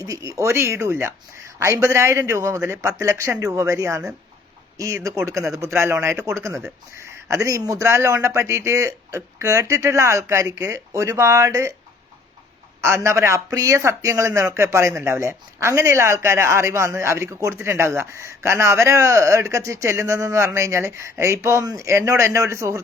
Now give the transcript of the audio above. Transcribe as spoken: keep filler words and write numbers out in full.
ഇത് ഒരു ഈടുമില്ല. അമ്പതിനായിരം രൂപ മുതൽ പത്ത് ലക്ഷം രൂപ വരെയാണ് ഈ ഇത് കൊടുക്കുന്നത്, മുദ്രാ ലോണായിട്ട് കൊടുക്കുന്നത്. അതിന് ഈ മുദ്രാ ലോണിനെ പറ്റിയിട്ട് കേട്ടിട്ടുള്ള ആൾക്കാർക്ക് ഒരുപാട് എന്താ പറയുക, അപ്രിയ സത്യങ്ങൾ എന്നൊക്കെ പറയുന്നുണ്ടാവില്ലേ, അങ്ങനെയുള്ള ആൾക്കാരെ അറിവാണ് അവർക്ക് കൊടുത്തിട്ടുണ്ടാവുക. കാരണം അവരെ എടുക്ക ചെല്ലുന്നതെന്ന് പറഞ്ഞു കഴിഞ്ഞാൽ, ഇപ്പം എന്നോട് എന്റെ ഒരു സുഹൃത്ത്.